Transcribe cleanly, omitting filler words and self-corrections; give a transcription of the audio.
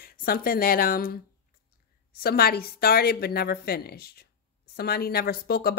Something that somebody started but never finished. Somebody never spoke about.